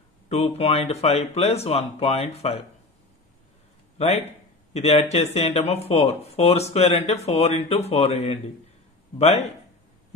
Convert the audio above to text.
2.5 plus 1.5, right? ఇది add చేస్తే ఏంటమ్మా? 4. 4 స్క్వేర్ అంటే 4 ఇంటూ 4 వేయండి బై.